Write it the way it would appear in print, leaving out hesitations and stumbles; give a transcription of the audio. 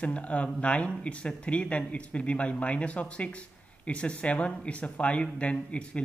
a 9, it's a 3, then it will be my minus of 6. It's a 7, it's a 5, then it will